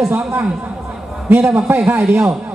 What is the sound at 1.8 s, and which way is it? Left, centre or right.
Speech, right.